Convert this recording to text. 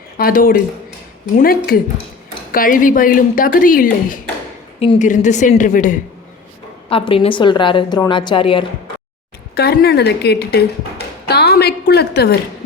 அதோடு உனக்கு கல்வி பயிலும் தகுதி இல்லை, இங்கிருந்து சென்று விடு அப்படின்னு சொல்கிறாரு துரோணாச்சாரியார். கர்ணன் அதை கேட்டுட்டு, தாம் எக்குலத்தவர்?